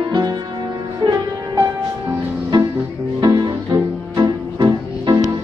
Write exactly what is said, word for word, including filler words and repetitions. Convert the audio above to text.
(no speech)